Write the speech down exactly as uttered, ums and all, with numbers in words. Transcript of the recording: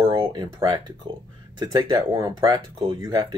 Oral and practical. To take that oral and practical, you have to